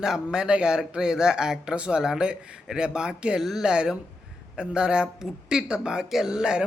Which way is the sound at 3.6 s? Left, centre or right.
Right.